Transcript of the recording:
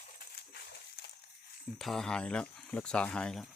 ทาหายแล้ว รักษาหายแล้ว